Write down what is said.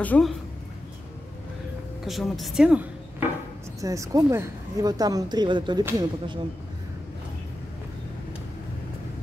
Покажу вам эту стену. Тут скобы. И вот там внутри вот эту лепнину покажу вам.